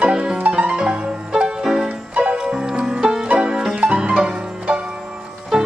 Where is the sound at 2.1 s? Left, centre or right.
Right.